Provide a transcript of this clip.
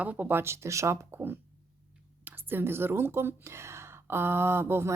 Побачити шапку з цим візерунком, бо в